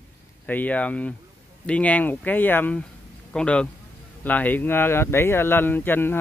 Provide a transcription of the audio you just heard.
Thì đi ngang một cái con đường là hiện để lên trên.